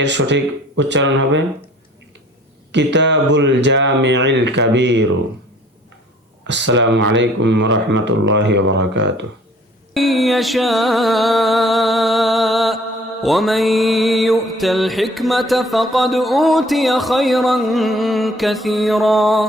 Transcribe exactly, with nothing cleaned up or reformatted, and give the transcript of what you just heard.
এর সঠিক উচ্চারণ হবে কিতাবুল জামিউল কাবীর। আসসালামু আলাইকুম রহমতুল্লাহি বারাকাতুহু। يشاء ومن يؤت الحكمة فقد أوتي خيرا كثيرا।